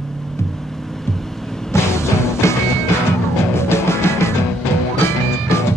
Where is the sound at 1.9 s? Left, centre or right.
Left.